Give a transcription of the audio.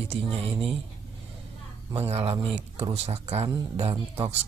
Nya ini mengalami kerusakan dan tox.